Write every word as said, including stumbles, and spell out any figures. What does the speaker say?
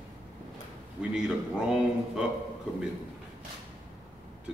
We need a grown-up commitment.